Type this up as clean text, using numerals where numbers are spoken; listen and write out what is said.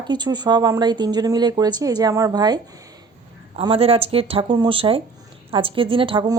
কিছু সব আমরা এই তিনজনে মিলে করেছি। এই যে আমার ভাই, আমাদের আজকে ঠাকুরমশাই, আজকের দিনে ঠাকুর।